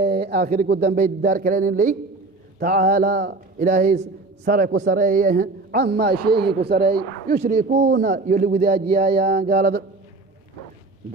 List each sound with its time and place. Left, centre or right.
0.0 s a man's voice: right
4.0 s a man's voice: right